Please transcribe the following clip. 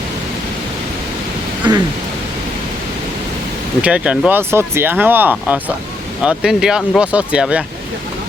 Ntshe tseem nruab xub txiav hab os. Twb nruab xub txiav puas yog?